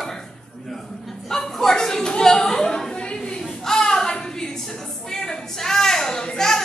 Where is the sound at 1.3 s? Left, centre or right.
Centre.